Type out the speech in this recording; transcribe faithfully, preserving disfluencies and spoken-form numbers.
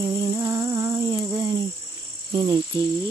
விநாயகனே வினை.